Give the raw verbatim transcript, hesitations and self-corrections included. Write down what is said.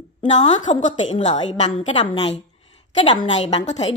Nó không có tiện lợi bằng cái đầm này. Cái đầm này bạn có thể.